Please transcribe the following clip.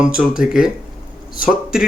অঞ্চল থেকে 36।